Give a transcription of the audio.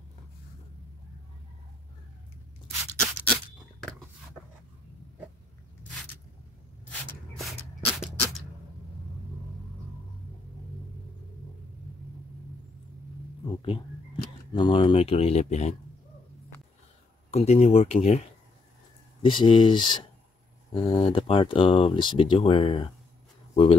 Okay, no more mercury left behind. Continue working here. This is the part of this video where we will